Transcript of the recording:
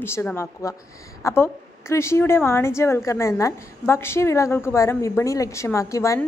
വിശദമാക്കുക. അപ്പോൾ കൃഷിയുടെ വാണിജ്യവൽക്കരണം എന്നാൽ ഭക്ഷ്യവിളകൾക്ക് പകരം വിപണി ലക്ഷ്യമാക്കി വൻ